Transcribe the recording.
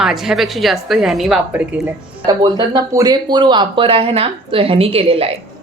माझ्यापेक्षा जास्त ह्यांनी वापर केलाय. आता बोलतात ना, पुरेपूर वापर आहे ना, तो ह्यांनी केलेला आहे.